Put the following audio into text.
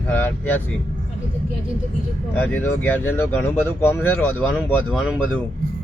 8:30 થયા છે. આજે તો ઘેર જઈને તો બીજું કોમ. હજી તો ઘેર જઈને તો ઘણું બધું કામ છે, રોધવાનું બોધવાનું બધું.